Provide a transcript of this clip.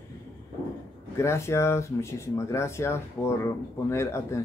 Gracias, muchísimas gracias por poner atención.